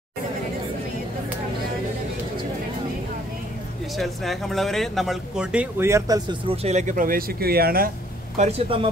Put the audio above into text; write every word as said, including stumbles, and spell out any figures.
ഈശോയിൽ സ്നേഹമുള്ളവരെ, നമ്മൾ കൊടി ഉയർത്തൽ ശുശ്രൂഷയിലേക്ക് പ്രവേശിക്കുകയാണ്. പരിശുദ്ധമ്മ.